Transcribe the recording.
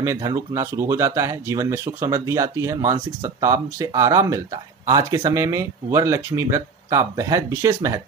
में धन रुकना शुरू हो जाता है, जीवन में सुख समृद्धि आती है, मानसिक सत्ताव से आराम मिलता है। आज के समय में वरलक्ष्मी व्रत का बेहद विशेष महत्व।